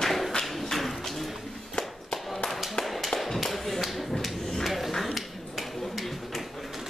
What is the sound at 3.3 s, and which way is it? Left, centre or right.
Clapping, centre.